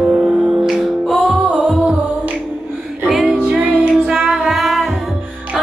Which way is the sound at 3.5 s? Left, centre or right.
Right.